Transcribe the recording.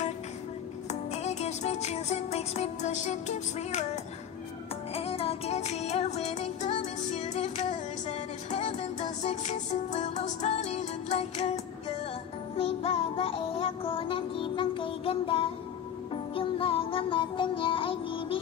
It gives me chills, it makes me blush, it gives me worth. And I can see her winning the Miss Universe. And if heaven does exist, it will most probably look like her, yeah. May babae ako nakitang kay ganda. Yung mga mata niya ay.